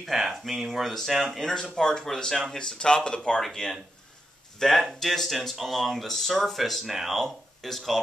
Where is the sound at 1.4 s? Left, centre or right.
Centre.